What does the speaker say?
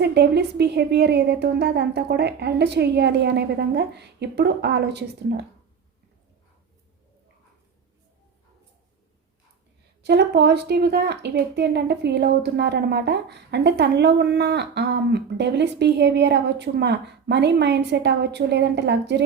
Devilish behaviour ఏదైతే ఉందో అదంతా కూడా ఎండ్ చెయ్యాలి అనే విధంగా ఇప్పుడు ఆలోచిస్తున్నారు. చాలా పాజిటివ్గా ఈ వ్యక్తి ఏంటంటే ఫీల్ అవుతున్నారనమాట. అంటే తనలో ఉన్న డెవిలిష్ బిహేవియర్ అవ్వచ్చు, money mind set అవ్వచ్చు, లేదంటే లగ్జరీ.